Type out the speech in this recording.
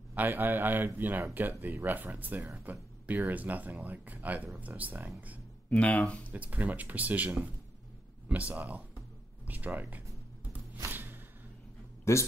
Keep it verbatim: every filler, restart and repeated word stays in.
I, I, I, you know, get the reference there, but beer is nothing like either of those things. No. It's pretty much precision missile strike. This